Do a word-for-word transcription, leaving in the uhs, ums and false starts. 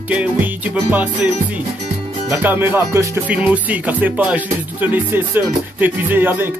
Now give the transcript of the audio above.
Ok, oui, tu peux passer aussi. La caméra que je te filme aussi, car c'est pas juste de te laisser seul, t'épuiser avec.